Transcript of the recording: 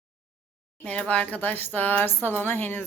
Merhaba arkadaşlar. Salona henüz